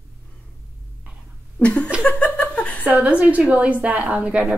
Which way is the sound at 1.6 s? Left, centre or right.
Left.